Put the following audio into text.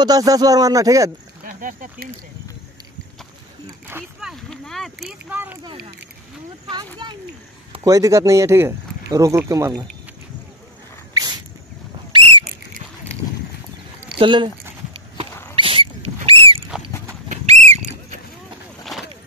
10-10 बार मारना, ठीक है? 10-10 का 3 से 30 बार ना, 30 बार हो जाएगा, वो थक जाएंगे। कोई दिक्कत नहीं है, ठीक है, रुक रुक के मारना। चल ले ले।